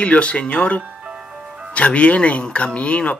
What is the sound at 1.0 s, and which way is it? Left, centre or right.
Music, right.